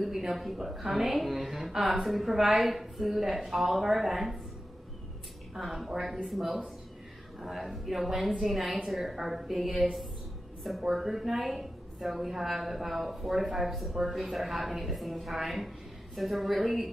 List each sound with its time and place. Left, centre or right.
0.0 s a woman's voice: centre
5.5 s a woman's voice: centre